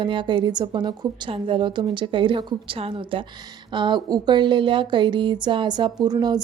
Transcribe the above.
पण या कैरीचं पन्हं खूप छान झालं होतं, म्हणजे कैऱ्या खूप छान होत्या. उकळलेल्या कैरीचा असा पूर्ण.